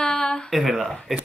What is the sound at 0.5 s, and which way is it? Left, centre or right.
Speech, centre.